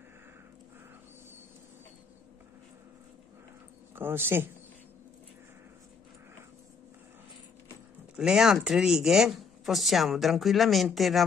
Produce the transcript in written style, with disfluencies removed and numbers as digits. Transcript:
Così. Le altre righe possiamo tranquillamente